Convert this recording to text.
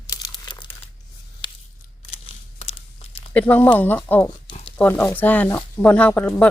เป็นบางหม่องเนาะออกก่อนออกซ่าเนาะบอนเฮา